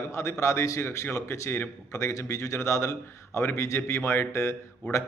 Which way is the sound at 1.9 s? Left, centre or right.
Left.